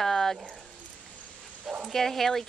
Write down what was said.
Hug. Get a Haley.